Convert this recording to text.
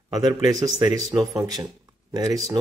Other places there is no function. There is no